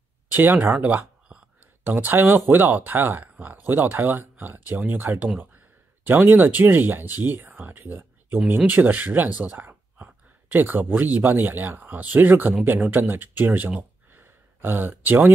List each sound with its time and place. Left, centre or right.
0.3 s speech: right
9.4 s a sound: right
11.3 s speech: right